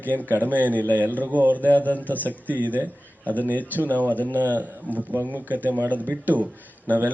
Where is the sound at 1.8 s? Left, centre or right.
Left.